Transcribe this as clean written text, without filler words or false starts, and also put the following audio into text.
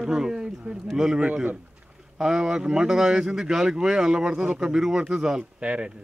లొల్లి పెట్టారు. మంట రాయేసింది, గాలికి పోయి అందులో పడుతుంది, ఒక్క మిరుగు పడితే చాలు.